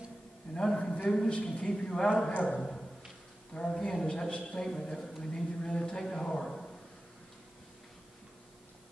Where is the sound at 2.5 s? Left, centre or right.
Centre.